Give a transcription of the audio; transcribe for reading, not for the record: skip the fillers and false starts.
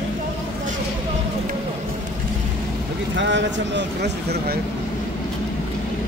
여기 다 같이 한번 브라질 데려가요.